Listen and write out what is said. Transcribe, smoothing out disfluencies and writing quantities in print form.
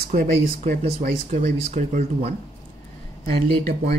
Square by a square plus y square by b square equal to 1, and let a point.